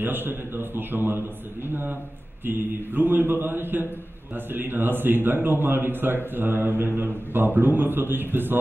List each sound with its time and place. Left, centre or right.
0.0 s speech: right